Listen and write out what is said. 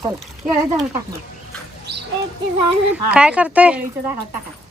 चला, केळी झाड टाक मग. काय करतोय? केळीच्या झाडात टाका.